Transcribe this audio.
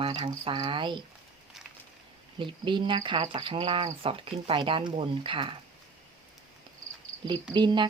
มาทางซ้าย ริบบิ้นนะคะจากข้างล่างสอดขึ้นไปด้านบนค่ะ ริบบิ้นนะ